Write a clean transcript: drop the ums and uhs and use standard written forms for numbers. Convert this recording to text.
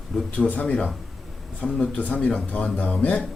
루트 3이랑 3루트 3이랑 더한 다음에.